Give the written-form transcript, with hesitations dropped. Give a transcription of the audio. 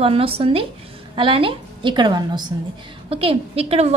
1 వస్తుంది, అలానే ఇక్కడ 1 వస్తుంది. ఓకే, ఇక్కడ.